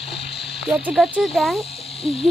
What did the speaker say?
You have to go to them. You